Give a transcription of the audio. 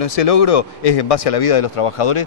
Ese logro es en base a la vida de los trabajadores.